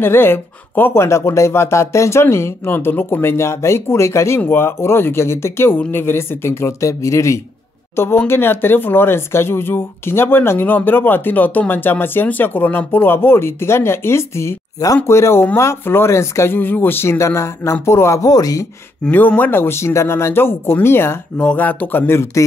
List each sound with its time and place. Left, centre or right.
0.0 s speech: left
1.0 s speech: left
6.9 s speech: left
7.9 s speech: left
16.5 s speech: left
18.2 s speech: left
19.0 s speech: left
21.5 s speech: left